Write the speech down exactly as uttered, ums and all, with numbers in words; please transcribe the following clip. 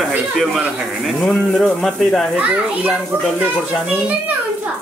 तेलमा राखेको होइन, नुन र मात्रै राखेको इलामको डल्ले खोर्सानी।